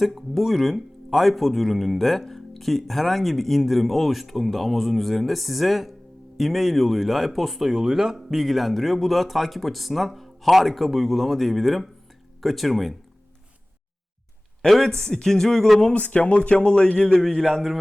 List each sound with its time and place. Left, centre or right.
0.0 s speech: centre
14.7 s a man's voice: centre
15.9 s speech: left
17.2 s speech: centre